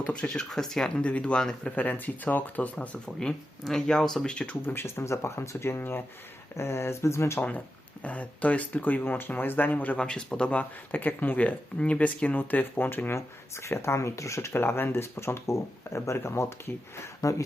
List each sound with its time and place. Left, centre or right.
0.0 s speech: centre
1.7 s speech: left
3.2 s speech: centre
4.6 s speech: left
8.0 s speech: left
10.0 s speech: centre; by 13.1 s left
13.1 s speech: left
14.5 s speech: left
17.2 s speech: left